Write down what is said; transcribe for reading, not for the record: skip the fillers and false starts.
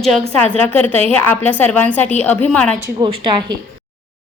जग साजरा करतंय, हे आपल्या सर्वांसाठी अभिमानाची गोष्ट आहे.